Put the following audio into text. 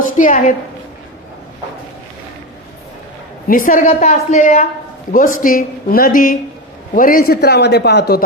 गोष्टी आहेत. निसर्गतः असलेल्या गोष्टी, नदी वरील चित्रामध्ये पाहतो.